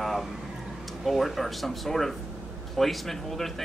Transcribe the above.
Or some sort of placement holder thing.